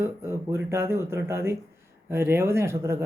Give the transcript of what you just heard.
Pooruttathi, Uthrattathi, Revathi നക്ഷത്രക്കാർ.